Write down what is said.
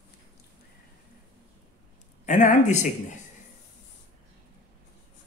أنا عندي signal.